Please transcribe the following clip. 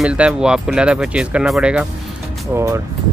मिलता है, वो आपको ज़्यादा परचेज़ करना पड़ेगा। और।